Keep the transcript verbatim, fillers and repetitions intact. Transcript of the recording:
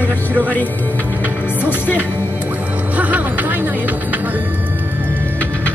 が広がり、そして母の体内へとつながる。